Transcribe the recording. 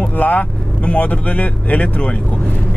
lá no módulo eletrônico.